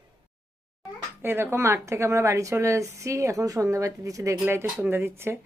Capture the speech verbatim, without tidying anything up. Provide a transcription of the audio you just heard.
এই দেখো মাঠ থেকে আমরা বাড়ি চলে এসেছি। এখন সন্ধ্যাবাতি দিচ্ছে, দেখলাই তো সন্ধ্যা দিচ্ছে।